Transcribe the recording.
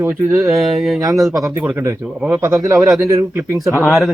ചോദിച്ചു, ഇത് ഞാനത് പത്രത്തിൽ കൊടുക്കേണ്ടി വെച്ചു. അപ്പോൾ പത്രത്തിൽ അവർ അതിന്റെ ഒരു ക്ലിപ്പിംഗ്സ്. ആരാ?